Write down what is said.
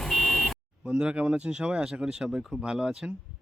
বন্ধুরা কেমন আছেন সবাই? আশা করি সবাই খুব ভালো আছেন।